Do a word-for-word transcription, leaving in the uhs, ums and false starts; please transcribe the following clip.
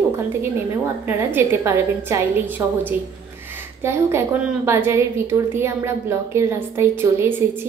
ওখান থেকে নেমেও আপনারা যেতে পারবেন চাইলেই সহজেই। যাই হোক, এখন বাজারের ভিতর দিয়ে আমরা ব্লকের রাস্তায় চলে এসেছি।